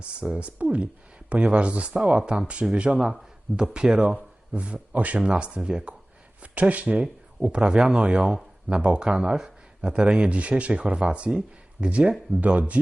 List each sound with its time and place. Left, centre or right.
0.0 s speech: right
6.4 s speech: right